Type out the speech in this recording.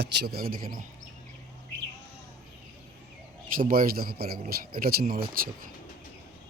চোখ আগে দেখে নাও, সব বয়স দেখো পায়রাগুলোর। এটা হচ্ছে নরের চোখ।